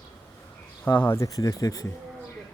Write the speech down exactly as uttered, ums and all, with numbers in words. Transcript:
হ্যাঁ হ্যাঁ, দেখছি দেখছি দেখছি।